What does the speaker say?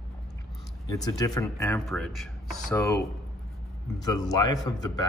It's a different amperage. So the life of the